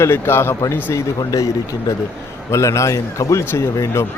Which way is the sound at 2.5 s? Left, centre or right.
Left.